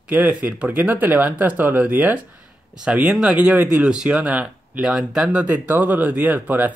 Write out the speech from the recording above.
Quiero decir, ¿por qué no te levantas todos los días sabiendo aquello que te ilusiona, levantándote todos los días por